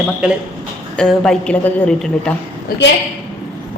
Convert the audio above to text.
മക്കള് ബൈക്കിലൊക്കെ കയറിയിട്ടുണ്ട് കേട്ടോ. ഓക്കെ.